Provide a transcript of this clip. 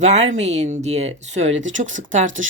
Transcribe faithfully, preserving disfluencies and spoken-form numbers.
Vermeyin diye söyledi. Çok sık tartışma.